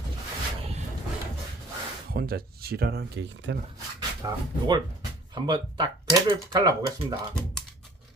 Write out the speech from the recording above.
혼자 지랄한 게 되나? 자, 요걸 한번 딱 배를 갈라 보겠습니다.